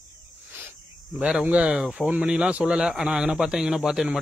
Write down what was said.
வேறு அவங்க ஃபோன் பண்ணிலாம் சொல்லலை. ஆனால் அங்கே பார்த்தேன் இங்கே பார்த்தேன்னு.